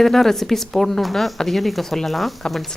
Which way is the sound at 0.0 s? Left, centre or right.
Centre.